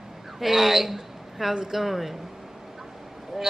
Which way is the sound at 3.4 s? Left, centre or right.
Centre.